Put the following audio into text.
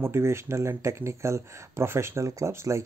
Motivational and technical professional clubs like.